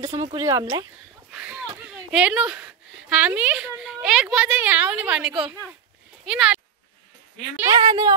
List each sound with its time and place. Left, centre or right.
0.2 s speech: centre
1.3 s speech: centre